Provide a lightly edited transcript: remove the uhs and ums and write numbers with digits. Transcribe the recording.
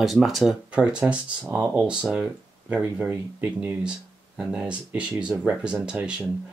Lives Matter protests are also very, very big news, and there's issues of representation.